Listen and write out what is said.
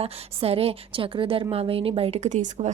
సరే చక్రధర్ మావయ్యని బయటకు తీసుకు.